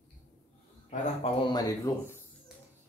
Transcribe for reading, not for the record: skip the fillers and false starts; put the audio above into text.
Baiklah, Pak mandi dulu.